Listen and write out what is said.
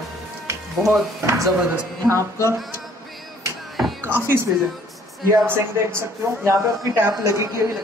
बहुत ज़बरदस्त। यहाँ आपका काफ़ी स्पेस है। ये आप सिंक देख सकते हो, यहाँ पे आपकी टैप लगेगी अभी।